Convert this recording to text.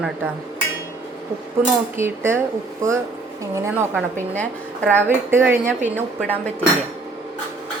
കേട്ടോ. ഉപ്പ് നോക്കിയിട്ട് ഉപ്പ് എങ്ങനെയാണ് നോക്കണം. പിന്നെ റവ ഇട്ട് കഴിഞ്ഞാൽ പിന്നെ ഉപ്പിടാൻ പറ്റില്ല.